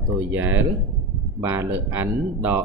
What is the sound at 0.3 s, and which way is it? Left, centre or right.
Speech, right.